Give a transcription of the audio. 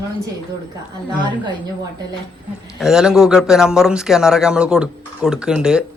ചെയ്തു കൊടുക്കുക. എല്ലാരും കഴിഞ്ഞു പോട്ടെ അല്ലേ? ഏതായാലും ഗൂഗിൾ പേ നമ്പറും സ്കാനറൊക്കെ നമ്മൾ കൊടുക്കുന്നുണ്ട്.